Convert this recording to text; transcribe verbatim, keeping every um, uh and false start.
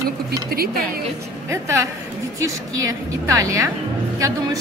Нужно купить три тарелки. Это детишки Италия. Я думаю,